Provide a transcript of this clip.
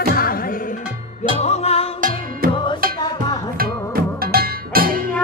용왕님도 시다가서.